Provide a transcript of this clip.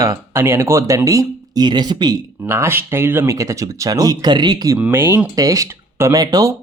అని అనుకోవద్దండి. ఈ రెసిపీ నా స్టైల్లో మీకైతే చూపించాను. ఈ కర్రీకి main taste tomato.